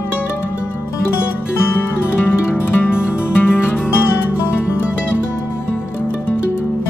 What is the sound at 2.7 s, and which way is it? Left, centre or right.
Music, left.